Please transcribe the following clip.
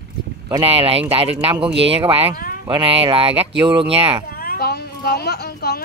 Bữa nay là hiện tại được 5 con gì nha các bạn. Bữa nay là rất vui luôn nha. Còn.